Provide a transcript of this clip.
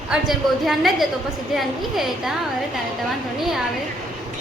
અર્જન બહુ ધ્યાન નથી દેતો, પછી ધ્યાન દીહે ત્યાં રહેતા રહેતા વાંધો નહીં આવે.